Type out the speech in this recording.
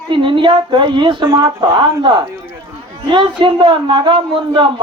ನಿನ್ಗ್ಯಾಕ is ಮಾತ ಅಂದ. ಈಸಿಂದ ನಗ ಮುಂದ.